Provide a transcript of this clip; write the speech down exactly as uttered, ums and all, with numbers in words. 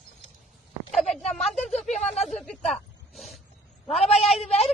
పెట్టిన మంత్రి చూపిమన్నా చూపిస్తా. నలభై ఐదు వేలు.